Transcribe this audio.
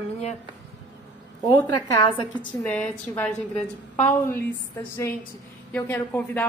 Minha outra casa, kitnet, em Vargem Grande Paulista, gente. E eu quero convidar